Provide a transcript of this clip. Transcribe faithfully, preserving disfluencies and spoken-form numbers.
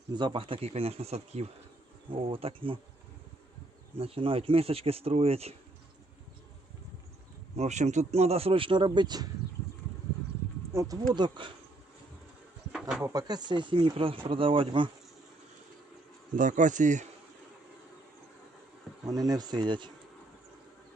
Запах такий, конечно, садків. О, так, ну. Починають мисочки строить. В общем, тут треба срочно робити отводок. Або пакет цієї сім'ї про- продавати, бо до акації вони не всидять.